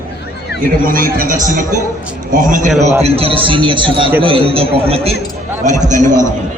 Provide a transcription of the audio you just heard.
ఇటు మన ఈ ప్రదర్శనకు బహుమతి బహుకరించారు. సీనియర్స్ విభాగంలో 8వ బహుమతి, వారికి ధన్యవాదాలు.